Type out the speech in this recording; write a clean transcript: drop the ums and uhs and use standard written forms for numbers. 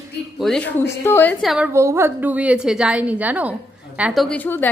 ও যে সুস্থ হয়েছে, আমার বউ ভাত ডুবিয়েছে, যায়নি জানো, এত কিছু।